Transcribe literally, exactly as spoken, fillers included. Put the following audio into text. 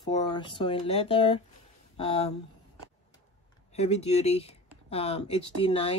For sewing leather, um, heavy duty, um, H D nine.